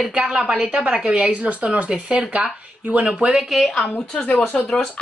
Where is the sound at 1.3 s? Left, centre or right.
Right.